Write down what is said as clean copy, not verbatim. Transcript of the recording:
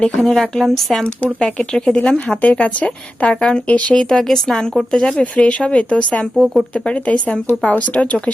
এখানে রাখলাম শ্যাম্পুর প্যাকেট, রেখে দিলাম হাতের কাছে, তার কারণ এসেই তো আগে স্নান করতে যাবে, ফ্রেশ হবে, তো শ্যাম্পুও করতে পারে, তাই শ্যাম্পুর পাউচটাও চোখের।